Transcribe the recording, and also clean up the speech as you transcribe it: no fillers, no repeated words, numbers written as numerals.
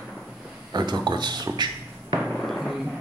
Е това, което се случи.